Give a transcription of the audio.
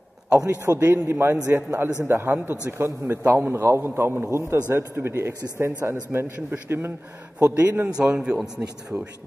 Auch nicht vor denen, die meinen, sie hätten alles in der Hand und sie könnten mit Daumen rauf und Daumen runter selbst über die Existenz eines Menschen bestimmen. Vor denen sollen wir uns nicht fürchten.